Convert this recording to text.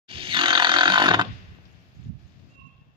(no speech)